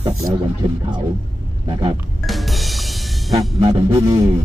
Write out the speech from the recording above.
ตกแล้วบนเชิงเขา นะครับ ครับมาถึงที่นี่